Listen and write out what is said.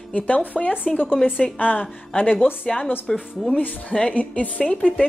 Então foi assim que eu comecei a negociar meus perfumes, né? E sempre ter